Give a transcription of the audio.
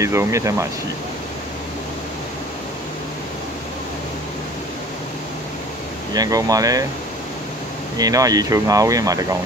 စုံမြစ်ထဲမှာရှိ။ ရန်ကုန်မှာလည်း ငင်တော့ရေချိုငါးဝင်းမှာတကောင်။